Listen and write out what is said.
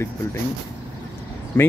Building. Main.